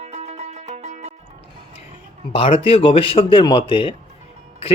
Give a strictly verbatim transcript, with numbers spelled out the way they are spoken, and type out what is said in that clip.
ভারতীয় গবেষকদের মতে।